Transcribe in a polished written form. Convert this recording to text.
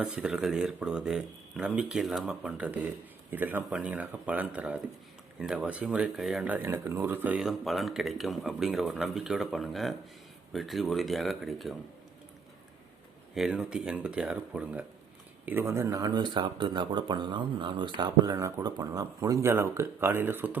சிதறல்கள் ஏற்படுவது, நம்பிக்கை இல்லாமல் பண்ணுறது, இதெல்லாம் பண்ணிங்கனாக்கா பலன் தராது. இந்த வசிமுறை கையாண்டால் எனக்கு 100% பலன் கிடைக்கும் அப்படிங்கிற ஒரு நம்பிக்கையோடு பண்ணுங்கள், வெற்றி உறுதியாக கிடைக்கும். 786 போடுங்க. இது வந்து நான்வெஜ் சாப்பிட்டு இருந்தால் கூட பண்ணலாம், நான்வெஜ் சாப்பிட்லன்னா கூட பண்ணலாம். முடிஞ்ச அளவுக்கு காலையில் சுத்தம்.